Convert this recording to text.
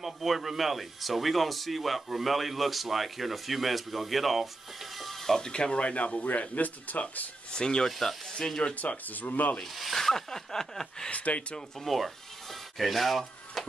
My boy Ramelli. So we're gonna see what Ramelli looks like here in a few minutes. We're gonna get off up the camera right now, but we're at Mr. Tux. Senor Tux. Senor Tux is Ramelli. Stay tuned for more. Okay, now.